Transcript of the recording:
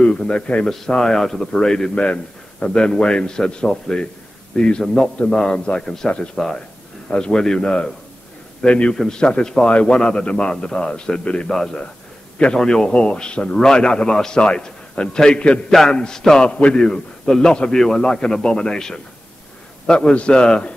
And there came a sigh out of the paraded men, and then Wayne said softly, "These are not demands I can satisfy, as well you know." "Then you can satisfy one other demand of ours," said Billy Buzzer. "Get on your horse and ride out of our sight, and take your damned staff with you. The lot of you are like an abomination." That was